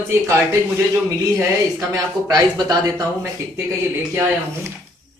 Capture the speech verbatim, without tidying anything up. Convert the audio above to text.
ये कार्टेज मुझे जो मिली है इसका मैं आपको प्राइस बता देता हूँ, मैं कितने का ये लेके आया हूँ।